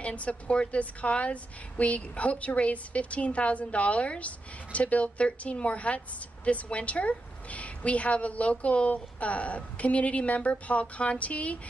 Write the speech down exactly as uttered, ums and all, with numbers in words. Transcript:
And support this cause. We hope to raise fifteen thousand dollars to build thirteen more huts this winter. We have a local uh, community member, Paul Conti,